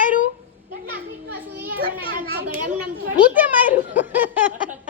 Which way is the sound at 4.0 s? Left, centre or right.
Centre.